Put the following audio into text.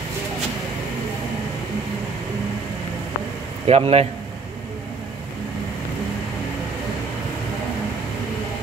Gầm này.